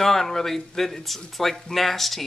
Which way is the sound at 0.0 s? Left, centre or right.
Centre.